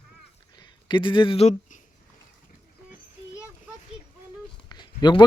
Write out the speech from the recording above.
किती देते दूध? एक.